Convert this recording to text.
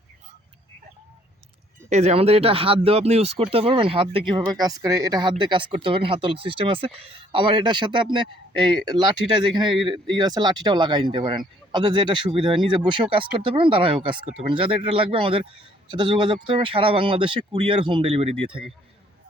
এই যে আমাদের এটা হাত দিয়েও আপনি ইউজ করতে পারবেন, হাত দিয়ে কীভাবে কাজ করে, এটা হাত দিয়ে কাজ করতে পারবেন, হাতল সিস্টেম আছে। আবার এটার সাথে আপনি এই লাঠিটা যেখানে আছে লাঠিটাও লাগাই নিতে পারেন, আপনাদের যেটা সুবিধা হয়, নিজে বসেও কাজ করতে পারেন, দাঁড়ায়ও কাজ করতে পারেন। যাদের এটা লাগবে আমাদের সাথে যোগাযোগ করতে পারবেন। সারা বাংলাদেশে courier home delivery দিয়ে থাকি।